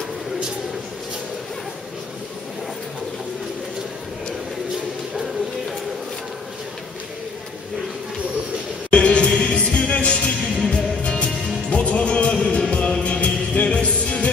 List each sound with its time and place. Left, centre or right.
8.9 s music: left